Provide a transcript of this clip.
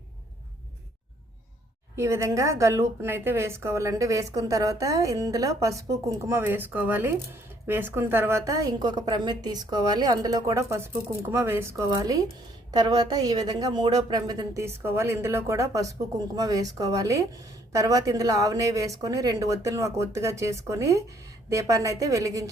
ఈ విధంగా గల్లు ఉప్పునైతే వేసుకోవాలండి. వేసుకున్న తర్వాత ఇందులో పసుపు కుంకుమ వేసుకోవాలి. వేసుకున్న తర్వాత ఇంకొక ప్రమిద తీసుకోవాలి. అందులో కూడా పసుపు కుంకుమ వేసుకోవాలి. తర్వాత ఈ విధంగా మూడో ప్రమిదని తీసుకోవాలి. ఇందులో కూడా పసుపు కుంకుమ వేసుకోవాలి. తర్వాత ఇందులో ఆవు నెయ్యి వేసుకొని రెండు ఒత్తులను ఒక ఒత్తుగా చేసుకొని దీపాన్ని అయితే వెలిగించు.